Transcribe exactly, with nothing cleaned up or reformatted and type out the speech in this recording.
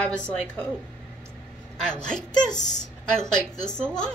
I was like, oh, I like this. I like this a lot.